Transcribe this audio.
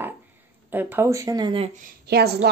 a potion, and then he has